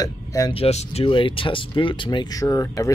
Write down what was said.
And just do a test boot to make sure everything.